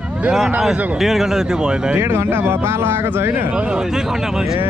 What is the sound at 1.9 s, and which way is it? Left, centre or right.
Speech, right.